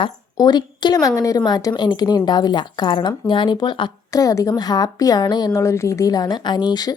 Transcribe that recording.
ഒരിക്കലും അങ്ങനെ ഒരു മാറ്റം എനിക്കിനി ഉണ്ടാവില്ല. കാരണം ഞാനിപ്പോൾ അത്രയധികം ഹാപ്പിയാണ് എന്നുള്ളൊരു രീതിയിലാണ് അനീഷ്.